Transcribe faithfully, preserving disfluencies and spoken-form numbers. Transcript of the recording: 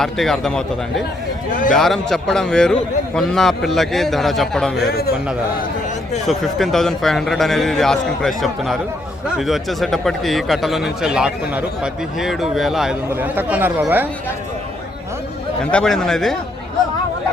క్లారిటీగా అర్థమవుతుందండి. బేరం చెప్పడం వేరు, కొన్న పిల్లకి ధర చెప్పడం వేరు, కొన్న ధర. So fifteen thousand five hundred అనేది ఇది ఆస్కింగ్ ప్రైస్ చెప్తున్నారు. ఇది వచ్చేసేటప్పటికి ఈ కట్టలో నుంచే లాక్కున్నారు పదిహేడు వేల ఐదు వందలు. ఎంత కొన్నారు బాబాయ్? ఎంత పడింది ఇది?